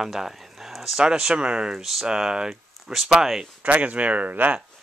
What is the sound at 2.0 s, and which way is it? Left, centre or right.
Speech, centre.